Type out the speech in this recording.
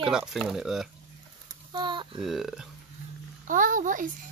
Look at that thing on it there. What? Yeah. Oh, what is it?